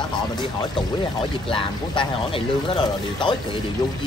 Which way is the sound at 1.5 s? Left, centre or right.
Centre.